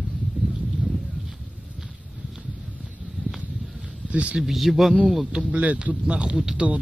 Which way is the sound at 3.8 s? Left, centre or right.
Right.